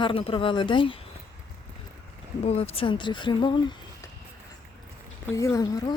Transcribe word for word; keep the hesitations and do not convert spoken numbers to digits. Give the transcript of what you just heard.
Гарно провели день. Були в центрі Фрімон. Поїли морозиво.